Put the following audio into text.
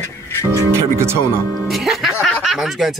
Kerry Katona. Man's going to